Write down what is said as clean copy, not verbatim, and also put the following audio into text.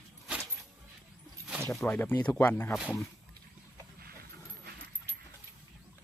ก็จะปล่อยแบบนี้ทุกวันนะครับผม